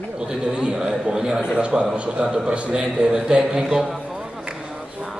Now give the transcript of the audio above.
Potete venire, può venire anche la squadra, non soltanto il presidente e il tecnico.